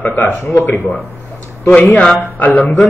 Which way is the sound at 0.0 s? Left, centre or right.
Left.